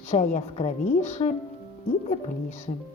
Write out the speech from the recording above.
Ще яскравішим і теплішим.